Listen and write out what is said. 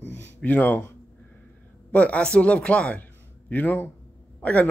You know, but I still love Clyde, you know. I got